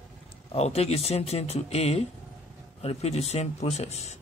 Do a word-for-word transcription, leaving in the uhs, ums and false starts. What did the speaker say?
I'll take the same thing to A. I repeat the same process.